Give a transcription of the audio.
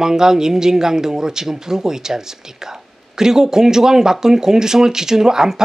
남한강, 임진강 등으로 지금 부르고 있지 않습니까? 그리고 공주강 밖은 공주성을 기준으로